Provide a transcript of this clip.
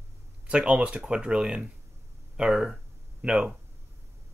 It's like almost a quadrillion, or no.